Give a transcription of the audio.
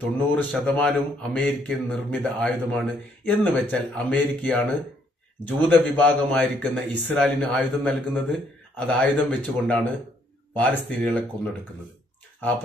90% American നിർമ്മിത ആയുധമാണ്. എന്ന് വെച്ചാൽ അമേരിക്കയാണ് ജൂത വിഭാഗമായിരിക്കുന്ന ഇസ്രായേലിന് ആയുധം നൽകുന്നത്. അത് ആയുധം വെച്ചുകൊണ്ടാണ് പാലസ്തീനികളെ കൊന്നൊടുക്കുന്നത്. ആ